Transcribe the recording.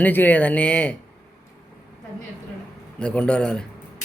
தண்ணி வச்சுக்கிறியா? தண்ணி தண்ணி எடுத்துட்டு. இந்த கொண்டு வர.